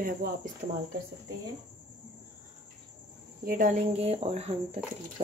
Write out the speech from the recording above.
है वो आप इस्तेमाल कर सकते हैं। ये डालेंगे और हम तकरीबन।